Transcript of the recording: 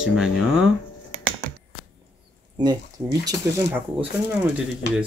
잠시만요. 네, 위치도 좀 바꾸고 설명을 드리기 위해서.